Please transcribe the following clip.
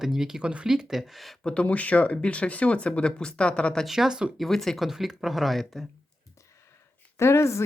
Ні в які конфлікти, тому що більше всього це буде пуста трата часу, і ви цей конфлікт програєте. Терези.